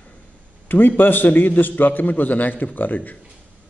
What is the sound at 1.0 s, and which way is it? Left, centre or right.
A man's voice, left.